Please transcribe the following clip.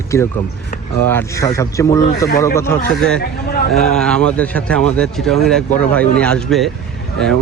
কীরকম। আর সবচেয়ে মূলত বড় কথা হচ্ছে যে আমাদের সাথে আমাদের চিটাগংয়ের এক বড় ভাই উনি আসবে।